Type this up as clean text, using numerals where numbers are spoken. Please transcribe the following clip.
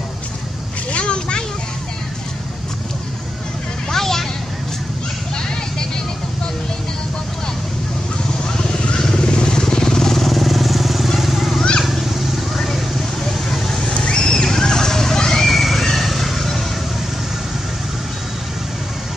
ញ៉ាំបាយបាយ។